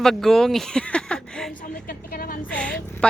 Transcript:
Bagong. Bagong samlit kanti ka naman, say.